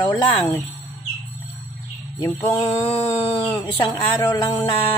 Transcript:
Lang. Yung pong isang araw lang na.